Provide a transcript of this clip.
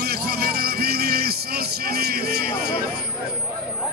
Kod mene na bini je i Salčini.